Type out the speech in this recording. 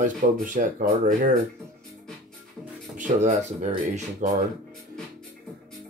Nice Bo Bichette card right here. I'm sure that's a variation card.